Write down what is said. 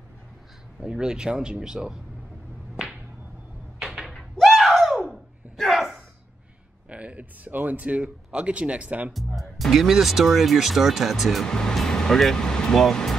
You're really challenging yourself. Woo! Yes! All right, it's 0-2. I'll get you next time. All right. Give me the story of your star tattoo. Okay, well,